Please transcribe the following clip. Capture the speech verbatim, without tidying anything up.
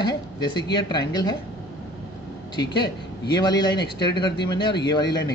है, जैसे कि ये ट्रायंगल है, ठीक है, ये वाली लाइन एक्सटेंड कर दी मैंने और ये वाली लाइन।